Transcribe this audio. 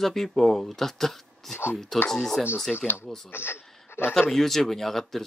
The People を歌ったっていう都知事選の政見放送で、まあ多分 YouTube に上がってる。